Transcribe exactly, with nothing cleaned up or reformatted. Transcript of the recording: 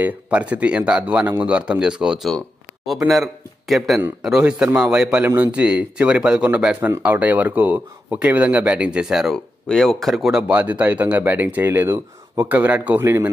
పరిస్థితి ఎంత అధ్వానంగా ఉందో అర్థం చేసుకోవచ్చు. ఓపెనర్ కెప్టెన్ రోహిత్ శర్మ వైఫల్యం నుంచి చివరి పదకొండు బ్యాట్స్మెన్ అవుట్ అయ్యే వరకు ఒకే విధంగా బ్యాటింగ్ చేశారు. ఏ ఒక్కరు కూడా బాధ్యతాయుతంగా బ్యాటింగ్ చేయలేదు. ఒక్క విరాట్ కోహ్లీని.